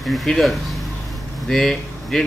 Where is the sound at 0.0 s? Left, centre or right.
Centre.